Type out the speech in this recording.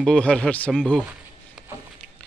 Shambhu Har Har Shambhu.